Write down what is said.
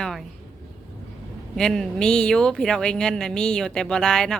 อย เงินมีอยู่พี่น้องเอ้ยเงินน่ะมีอยู่แต่บ่หลายเนาะ